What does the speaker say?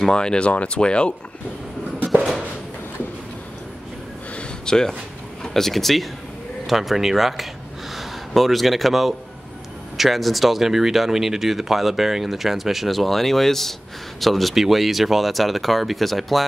Mine is on its way out. So yeah, as you can see, time for a new rack. Motor's gonna come out, trans install is gonna be redone. We need to do the pilot bearing and the transmission as well anyways. So it'll just be way easier if all that's out of the car because I plan